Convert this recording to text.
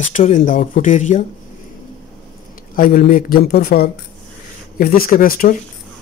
In the output area, I will make jumper for if this capacitor.